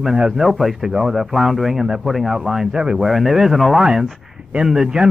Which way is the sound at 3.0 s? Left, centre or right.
Centre.